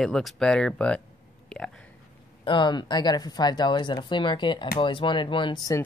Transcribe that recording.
It looks better, but yeah. I got it for $5 at a flea market. I've always wanted one since.